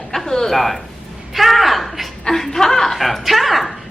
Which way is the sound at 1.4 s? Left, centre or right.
Centre.